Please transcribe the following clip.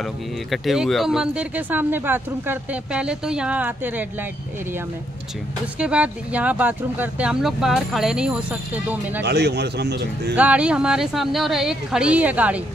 लोग इकट्ठे हुए तो मंदिर के सामने बाथरूम करते हैं, पहले तो यहाँ आते red light area में, उसके बाद यहाँ बाथरूम करते हैं। हम लोग बाहर खड़े नहीं हो सकते 2 मिनट। गाड़ी हमारे सामने रखते हैं, गाड़ी हमारे सामने, और एक खड़ी है गाड़ी।